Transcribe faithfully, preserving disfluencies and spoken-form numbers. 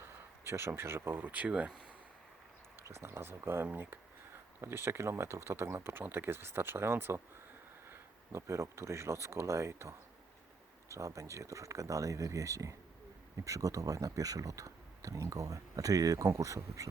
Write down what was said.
Cieszę się, że powróciły, że znalazły gołębnik. dwadzieścia kilometrów to tak na początek jest wystarczająco. Dopiero któryś lot z kolei to trzeba będzie je troszeczkę dalej wywieźć i, i przygotować na pierwszy lot treningowy, znaczy konkursowy, przepraszam.